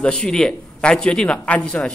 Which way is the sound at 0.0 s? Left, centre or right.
Centre.